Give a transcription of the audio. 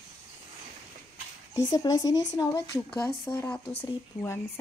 Di sebelah sini Snow White juga 100 ribuan.